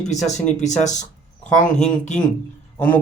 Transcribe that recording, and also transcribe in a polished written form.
পিশাচিনী পিশাচ খং হিং কিং অমুক।